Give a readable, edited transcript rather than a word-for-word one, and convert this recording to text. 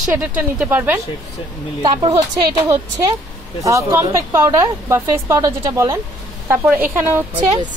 শেডেরটা নিতে পারবেন। তারপর হচ্ছে এটা হচ্ছে কম্প্যাক্ট পাউডার বা ফেস পাউডার যেটা বলেন। তারপর এখানে হচ্ছে।